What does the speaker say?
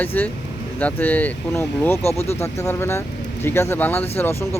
যাতে কোনো লোক অবৈধ থাকতে পারবে না। ঠিক আছে, বাংলাদেশের অসংখ্য।